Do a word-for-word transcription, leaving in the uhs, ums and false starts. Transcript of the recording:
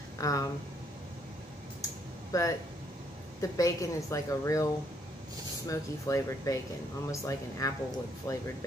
Um, but the bacon is like a real smoky flavored bacon, almost like an applewood flavored bacon.